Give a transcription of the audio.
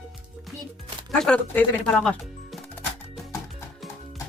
Bir. Kaç para tuttu teyze, benim param var.